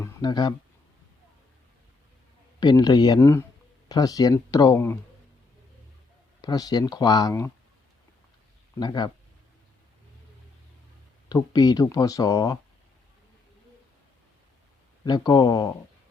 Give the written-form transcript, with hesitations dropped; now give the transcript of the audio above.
นะครับ เป็นเหรียญพระเศียรตรง พระเศียรขวาง นะครับ ทุกปีทุกพศ แล้วก็